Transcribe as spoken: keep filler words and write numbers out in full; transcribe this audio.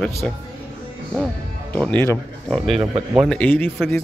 Interesting. No, don't need them. Don't need them. But one eighty for these.